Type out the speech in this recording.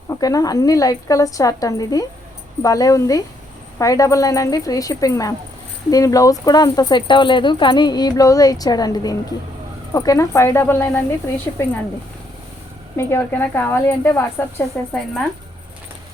ఓకేనా? అన్ని light colours chart అండి ఇది. భలే ఉంది. 599 అండి, free shipping ma'am. దీని బ్లౌజ్ కూడా అంత సెట్ అవ్వలేదు, కానీ ఈ బ్లౌజే ఇచ్చాడండి దీనికి. ఓకేనా? 599 అండి, ఫ్రీ షిప్పింగ్ అండి. మీకు ఎవరికైనా కావాలి అంటే వాట్సాప్ చేసేసాయండి మ్యామ్.